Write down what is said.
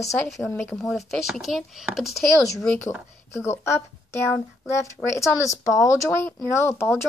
Side, if you want to make him hold a fish, you can. But the tail is really cool. It could go up, down, left, right. It's on this ball joint, you know, a ball joint.